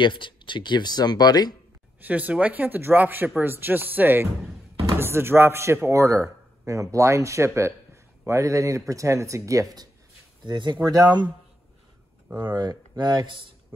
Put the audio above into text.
Gift to give somebody. Seriously, why can't the dropshippers just say, this is a dropship order? You know, blind ship it. Why do they need to pretend it's a gift? Do they think we're dumb? All right, next.